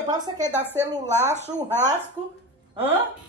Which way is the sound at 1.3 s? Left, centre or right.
Right.